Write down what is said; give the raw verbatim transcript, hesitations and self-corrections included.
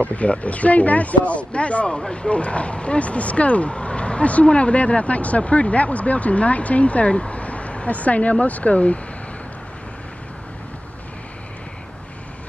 Probably got this recording. See, that's that's that's the school. That's the one over there that I think is so pretty. That was built in nineteen thirty. That's Saint Elmo School.